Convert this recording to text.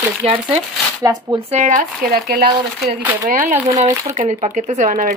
Apreciarse las pulseras, que de aquel lado ves que les dije, véanlas de una vez porque en el paquete se van a ver.